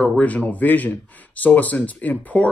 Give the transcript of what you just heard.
Original vision. So it's important.